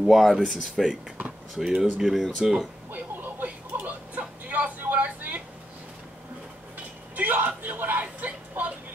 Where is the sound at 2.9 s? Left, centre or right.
Right.